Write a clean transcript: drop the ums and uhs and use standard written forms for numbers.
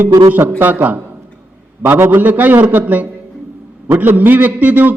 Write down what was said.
करू शकता का? बाबा बोलले, काही हरकत नाही. म्हटलं, मी व्यक्ती देऊ.